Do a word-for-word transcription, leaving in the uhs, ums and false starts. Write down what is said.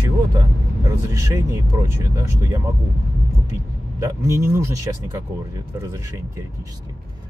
Чего-то, разрешения и прочее, да, что я могу купить. Да? Мне не нужно сейчас никакого разрешения теоретически.